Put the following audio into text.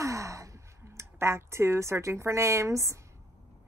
Back to searching for names.